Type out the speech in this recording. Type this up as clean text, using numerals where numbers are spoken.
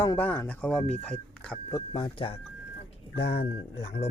ล้องบ้างนะครับว่ามีใครขับรถมาจาก ด้านหลังโรง